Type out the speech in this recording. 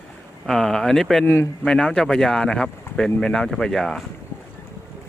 อันนี้เป็นแม่น้ำเจ้าพระยานะครับ เป็นแม่น้ำเจ้าพระยา